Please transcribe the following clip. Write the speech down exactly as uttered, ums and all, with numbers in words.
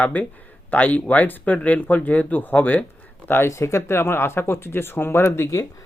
যাবে। তাই wide spread rainfall যেহেতু হবে, তাই সেক্ষেত্রে আমরা আশা করছি যে সোমবারের দিকে।